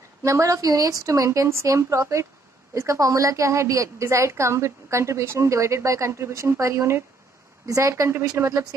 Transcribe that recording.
Number of units to maintain same profit, इसका formula क्या है? Desired contribution divided by contribution per unit. Desired contribution मतलब।